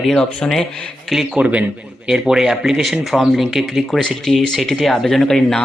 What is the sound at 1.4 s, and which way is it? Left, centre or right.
Speech, right.